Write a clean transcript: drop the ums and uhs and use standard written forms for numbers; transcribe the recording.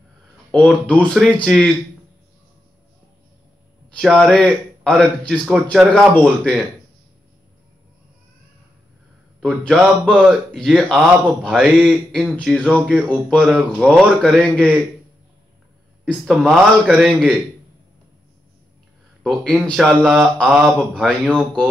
और दूसरी चीज चारे अर्क, जिसको चरगा बोलते हैं। तो जब ये आप भाई इन चीजों के ऊपर गौर करेंगे, इस्तेमाल करेंगे, तो इंशाअल्लाह आप भाइयों को।